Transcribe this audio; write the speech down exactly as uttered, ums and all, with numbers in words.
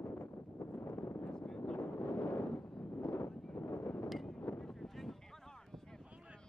Run hard.